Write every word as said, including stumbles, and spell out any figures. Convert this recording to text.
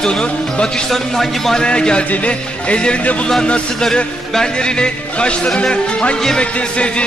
Bakışlarının hangi manaya geldiğini, ellerinde bulunan nasırları, benlerini, kaşlarını, hangi yemekleri sevdiğini.